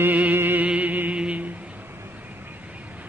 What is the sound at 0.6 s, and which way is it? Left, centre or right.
Music, right.